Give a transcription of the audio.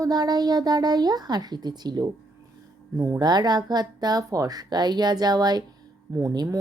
দাঁড়াইয়া দাঁড়াইয়া হাসিতেছিল। নোড়ার আঘাতটা ফসকাইয়া যাওয়ায় মনে।